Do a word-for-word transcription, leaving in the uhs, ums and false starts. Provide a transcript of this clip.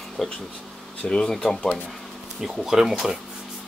Так что это серьезная компания. Не хухры-мухры.